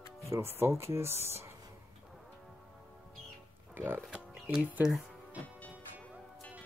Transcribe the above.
Little focus. Got Ether.